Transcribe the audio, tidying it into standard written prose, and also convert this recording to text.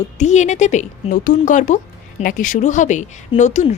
সত্যিই এনে দেবে নতুন গর্ব, নাকি শুরু হবে নতুন?